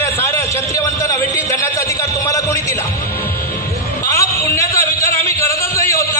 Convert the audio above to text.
साऱ्या क्षत्रियवंतांना वेठीस धरण्याचा अधिकार तुम्हाला कोणी दिला? पाप पुण्याचा विचार आम्ही करतच नाही होत.